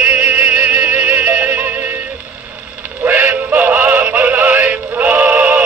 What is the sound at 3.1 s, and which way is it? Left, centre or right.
Synthetic singing, right.